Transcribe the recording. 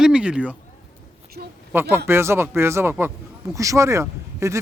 Mi geliyor? Çok. Bak bak, beyaza bak, beyaza bak bak. Bu kuş var ya, hedef.